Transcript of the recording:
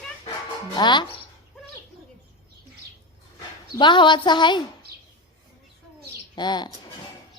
आ भावाचा आहे हा.